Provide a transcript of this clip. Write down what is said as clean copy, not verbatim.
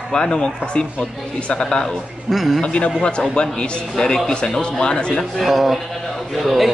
Paano magpasimhot isa ka tao? Ang ginabuhat sa uban is directly sa nose, mo ana sila. Oo. So, Eh,